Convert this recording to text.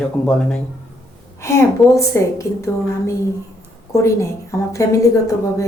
এরকম বলে নাই? হ্যাঁ বলছে, কিন্তু আমি করি নাই। আমার ফ্যামিলিগতভাবে।